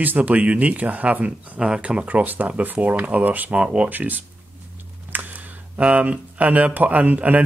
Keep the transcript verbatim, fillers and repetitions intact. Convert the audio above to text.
Reasonably unique. I haven't uh, come across that before on other smartwatches. Um, and, uh, and an